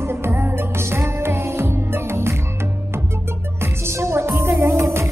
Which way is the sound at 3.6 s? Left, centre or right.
Right.